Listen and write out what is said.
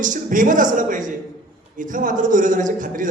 निश्चित भीमच असला पाहिजे. इथं मात्र दुर्योधनाची खात्री.